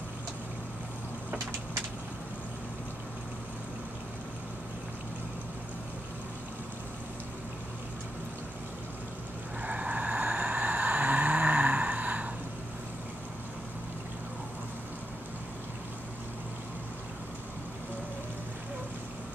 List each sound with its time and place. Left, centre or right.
9.6 s vehicle: right